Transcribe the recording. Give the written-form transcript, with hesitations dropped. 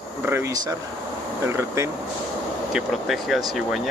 Revisar el retén que protege al cigüeñal.